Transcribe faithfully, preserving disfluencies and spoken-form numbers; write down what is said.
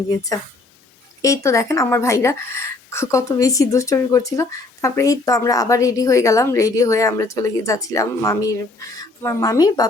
গিয়েছে। এই তো দেখেন আমার ভাইরা কত বেশি দুষ্টুমি করছিল। তারপরে এই তো আমরা আবার রেডি হয়ে গেলাম। রেডি হয়ে আমরা চলে গিয়ে যাচ্ছিলাম মামির, আমার মামির বা।